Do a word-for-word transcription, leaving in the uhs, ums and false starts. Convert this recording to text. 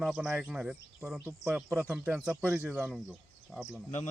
आपण ऐकणार आहेत, परंतु प प्रथम त्यांचा परिचय जाणून घेऊ. आपलं नाव?